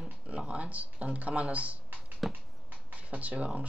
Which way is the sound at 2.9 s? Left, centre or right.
Right.